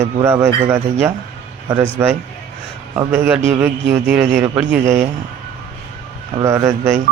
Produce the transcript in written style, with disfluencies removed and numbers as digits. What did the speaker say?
ભૂરાભાઈ ભેગા થઈ ગયા, હરેશભાઈ. હવે બે ગાડીઓ ભેગી ધીરે ધીરે પડી જાય. આપણે હરેશભાઈ.